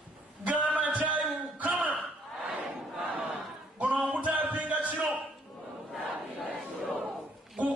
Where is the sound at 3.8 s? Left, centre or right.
Right.